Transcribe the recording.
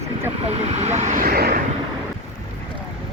चप्पल.